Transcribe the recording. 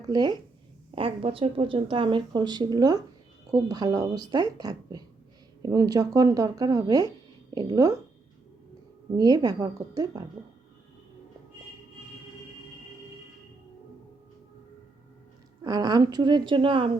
রাখলে 1 বছর পর্যন্ত আমের খলসিগুলো খুব ভালো অবস্থায় থাকবে এবং যখন দরকার হবে এগুলো নিয়ে ব্যবহার করতে পারবো। আর আমচুরের জন্য আম।